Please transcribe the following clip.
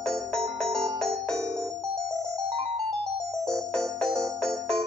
(no speech)